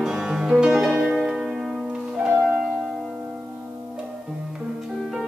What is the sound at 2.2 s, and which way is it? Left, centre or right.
Harp, right.